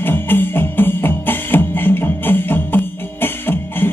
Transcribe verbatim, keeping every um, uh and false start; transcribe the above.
(no speech)